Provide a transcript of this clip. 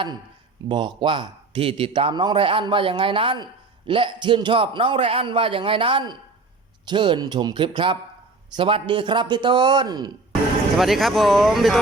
บอกว่าที่ติดตามน้องไรอันว่ายังไงนั้น และชื่นชอบน้องไรอันว่ายังไงนั้น เชิญชมคลิปครับ สวัสดีครับพี่ต้น สวัสดีครับผมพี่ต้น.